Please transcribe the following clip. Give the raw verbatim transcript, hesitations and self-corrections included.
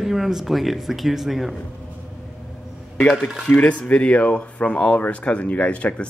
Around his blanket. It's the cutest thing ever. We got the cutest video from Oliver's cousin. You guys check this